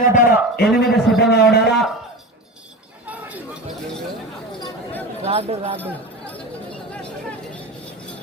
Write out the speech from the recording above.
8 సిద్ధంగా ఉండాలా? రాడ్డు.